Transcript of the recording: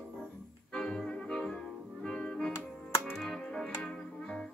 (no speech)